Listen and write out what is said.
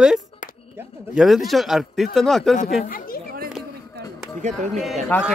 ¿Ves? ¿Ya habías dicho artistas, no? ¿Actores o qué? Dije actores mexicanos.